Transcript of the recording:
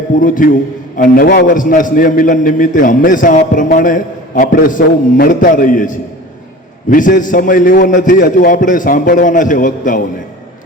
પૂરું થયું. આ નવા વર્ષના સ્નેહ મિલન નિમિત્તે હંમેશા આ પ્રમાણે આપણે સૌ મળતા રહીએ છીએ. વિશેષ સમય લેવો નથી, હજુ આપણે સાંભળવાના છે વક્તાઓને.